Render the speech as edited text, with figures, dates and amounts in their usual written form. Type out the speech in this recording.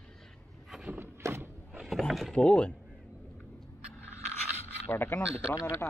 പോവൻ പടക്കണുണ്ട്. ഇത്ര നേരമായിട്ട്.